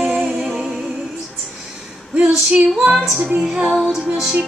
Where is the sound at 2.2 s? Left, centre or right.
Right.